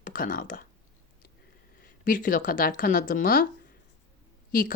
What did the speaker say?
Bu kanalda. 1 kilo kadar kanadımı yıkadım.